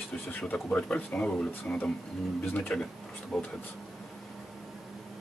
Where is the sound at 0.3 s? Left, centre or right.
Left.